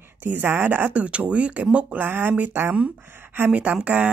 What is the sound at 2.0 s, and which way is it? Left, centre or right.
A woman's voice, right.